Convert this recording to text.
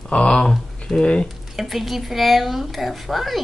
Ah, ok. Eu pedi pra ela um telefone.